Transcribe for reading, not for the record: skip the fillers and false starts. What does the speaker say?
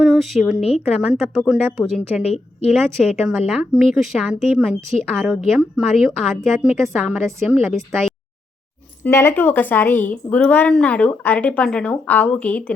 శివుణ్ణి క్రమం తప్పకుండా పూజించండి. ఇలా చేయటం వల్ల మీకు శాంతి, మంచి ఆరోగ్యం మరియు ఆధ్యాత్మిక సామరస్యం లభిస్తాయి. నెలకి ఒకసారి గురువారం నాడు అరటి పండును ఆవుకి.